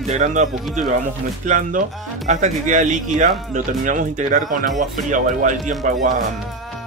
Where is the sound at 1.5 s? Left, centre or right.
Right.